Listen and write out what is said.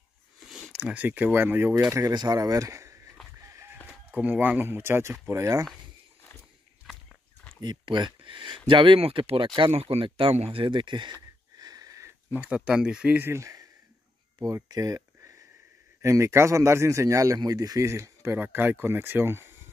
Así que bueno, yo voy a regresar a ver cómo van los muchachos por allá. Y pues ya vimos que por acá nos conectamos, así es de que no está tan difícil, porque en mi caso andar sin señal es muy difícil, pero acá hay conexión.